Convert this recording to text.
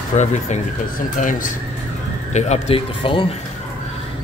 For everything, because sometimes they update the phone.